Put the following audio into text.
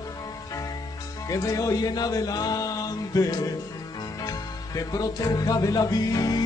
Que de hoy en adelante te proteja de la vida.